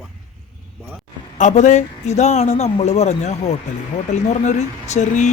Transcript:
അപ്പോൾ ദേ ഇതാണ് നമ്മൾ പറഞ്ഞ ഹോട്ടൽ. ഹോട്ടൽ എന്ന് പറഞ്ഞൊരു ചെറിയ